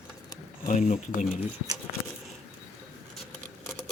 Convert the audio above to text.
Aynı noktadan geliyor.